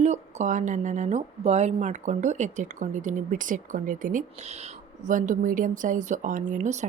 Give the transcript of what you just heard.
ಕಾರ್ನನ್ನು ನಾನು ಬಾಯ್ಲ್ ಮಾಡಿಕೊಂಡು ಎತ್ತಿಟ್ಕೊಂಡಿದ್ದೀನಿ, ಬಿಡಿಸಿಟ್ಕೊಂಡಿದ್ದೀನಿ. ಒಂದು medium size onion.